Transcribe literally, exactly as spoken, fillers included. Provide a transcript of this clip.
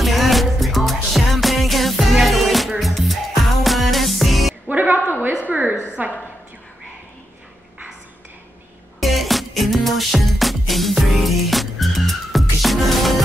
Oh, this is awesome. Champagne We have the whispers. I wanna see What about the whispers? It's like, if you are ready, I see dead people. it in motion, in three D. 'Cause you know.